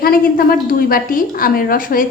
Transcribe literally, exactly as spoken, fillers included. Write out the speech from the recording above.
এখানে কিন্তু আমার দুই বাটি আমের রস হয়েছে।